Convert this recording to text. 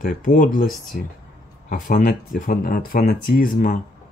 Подлости, от фанатизма.